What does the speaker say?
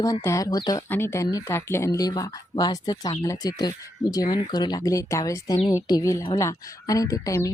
जेवण तयार होतं आणि त्यांनी ताटली आणली. वा, वास तर चांगलाच येतो. मी जेवण करू लागले. त्यावेळेस त्यांनी TV लावला आणि ते टायमिंग.